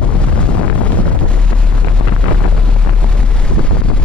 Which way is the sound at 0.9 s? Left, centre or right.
Left.